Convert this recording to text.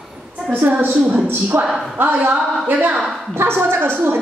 这个树很奇怪啊，有没有？他说这个树很。